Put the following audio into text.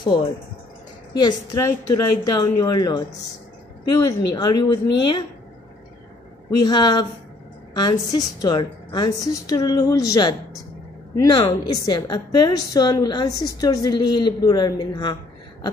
4. Yes, try to write down your notes. Be with me. Are you with me? We have ancestor. Ancestor اللي هو الجد. Noun اسم. A person، وال ancestors اللي هي ال plural منها. A.